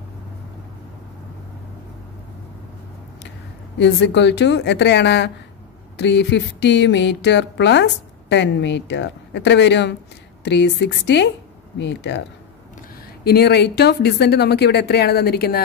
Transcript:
Is equal to എത്രയാണ്? 350 metre plus 10 metre. എത്ര വരും? 360 മീറ്റർ. ഇനി rate of descent നമുക്കിവിടെ എത്രയാണ് തന്നിരിക്കുന്നത്?